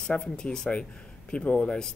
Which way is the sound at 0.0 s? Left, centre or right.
Centre.